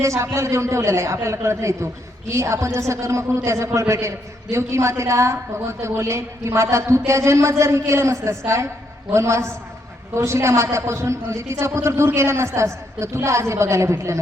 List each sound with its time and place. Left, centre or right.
0.0 s a man's voice: right